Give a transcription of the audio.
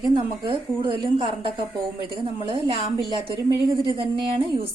നമുക്ക് കൂടുതലും കറണ്ടൊക്കെ പോകുമ്പോഴത്തേക്ക് നമ്മൾ ലാമ്പില്ലാത്തൊരു മെഴുകുതിരി തന്നെയാണ് യൂസ്.